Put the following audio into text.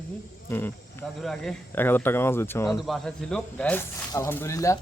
দাদুর আগে 1000 টাকা মাছ দিচ্ছে। দাদু বাসায় ছিল গাইস, আলহামদুলিল্লাহ।